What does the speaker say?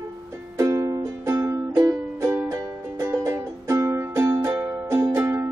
(no speech)